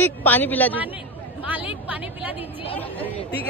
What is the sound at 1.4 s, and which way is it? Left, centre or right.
Speech, centre.